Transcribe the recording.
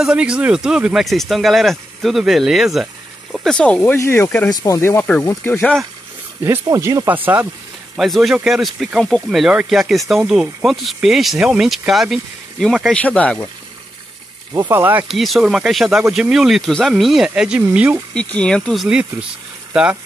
Meus amigos do YouTube, como é que vocês estão, galera? Tudo beleza? Ô, pessoal, hoje eu quero responder uma pergunta que eu já respondi no passado, mas hoje eu quero explicar um pouco melhor, que é a questão do quantos peixes realmente cabem em uma caixa d'água. Vou falar aqui sobre uma caixa d'água de 1000 litros. A minha é de 1.500 litros, tá?